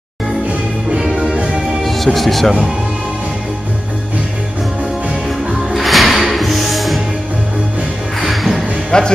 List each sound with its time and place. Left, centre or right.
0.9 s music: centre
1.8 s music: centre
2.1 s speech: centre
5.7 s music: centre
8.3 s music: centre
8.9 s speech: left